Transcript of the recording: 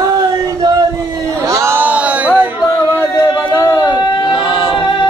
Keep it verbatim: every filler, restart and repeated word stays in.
Hydari.